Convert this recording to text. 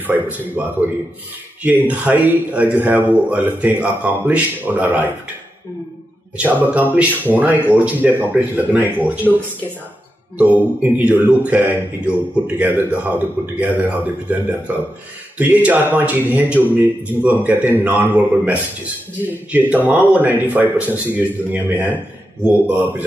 5% की बात हो रही है। ये इंतहाई जो है वो लगते हैं अकम्पलिश्ड और अराइव्ड। अच्छा, अब अकम्पलिश्ड होना एक और चीज़ है, अकम्पलिश्ड लगना एक और चीज़। लुक्स के साथ। तो इनकी जो लुक है, इनकी जो put together, how they put together, how they present themselves, तो ये चार पांच चीजें हैं जो जिनको हम कहते हैं non verbal messages. ये तमाम वो 95% सीईओ दुनिया में हैं वो।